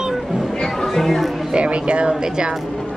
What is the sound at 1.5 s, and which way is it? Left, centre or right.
Speech, right.